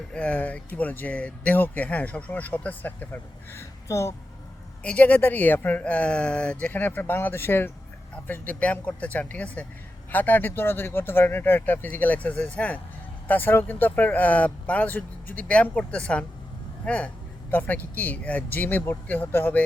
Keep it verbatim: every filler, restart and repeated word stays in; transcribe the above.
কি বলে যে দেহকে, হ্যাঁ, সবসময় সতেজ রাখতে পারবেন। তো এই জায়গায় দাঁড়িয়ে আপনার যেখানে আপনার বাংলাদেশের আপনি যদি ব্যায়াম করতে চান, ঠিক আছে, হাঁটাহাঁটি দৌড়াদৌড়ি করতে পারেন, এটা একটা ফিজিক্যাল এক্সারসাইজ, হ্যাঁ। তাছাড়াও কিন্তু আপনার বাংলাদেশে যদি ব্যায়াম করতে চান, হ্যাঁ, তো আপনাকে কি জিমে ভর্তি হতে হবে।